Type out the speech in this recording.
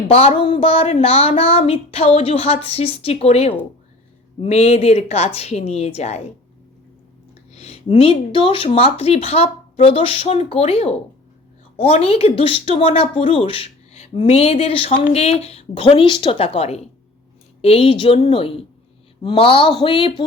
বারংবার নানা মিথ্যা অজুহাত সৃষ্টি করেও মেয়েদের কাছে নিয়ে যায়। নির্দোষ মাতৃভাব প্রদর্শন করেও অনেক দুষ্টমনা পুরুষ মেয়েদের সঙ্গে ঘনিষ্ঠতা করে। এই জন্যই মা হয়ে।